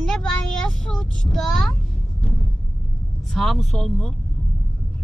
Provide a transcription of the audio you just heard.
Anne ben nasıl uçtum? Sağ mı sol mu?